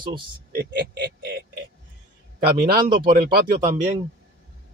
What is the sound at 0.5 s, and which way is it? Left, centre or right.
Speech, right.